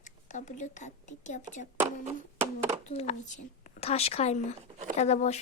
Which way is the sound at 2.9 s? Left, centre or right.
Left.